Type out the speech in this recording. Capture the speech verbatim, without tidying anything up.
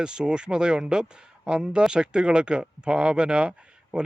സൂക്ഷ്മതയുണ്ട്. അന്തശക്തികൾക്ക് ഭാവന.